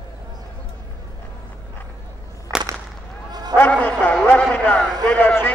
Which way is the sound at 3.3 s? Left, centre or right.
Right.